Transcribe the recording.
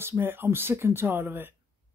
Me, I'm sick and tired of it.